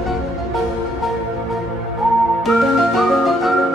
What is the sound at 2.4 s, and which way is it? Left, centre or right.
Music, centre.